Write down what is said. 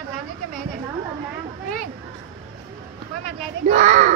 Lại đi cho mẹ nè. Quay mặt lại đi.